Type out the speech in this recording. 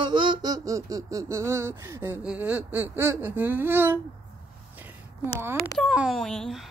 I'm sorry.